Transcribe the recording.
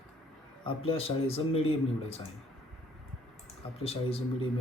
आपल्या शाळेचं मीडियम निवडायचं आहे. आपल्या शाळेचं मीडियम.